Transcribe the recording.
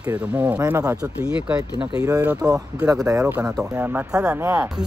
けれども、まあ今からちょっと家帰ってなんかいろいろとグダグダやろうかなと。いや、まあただね、9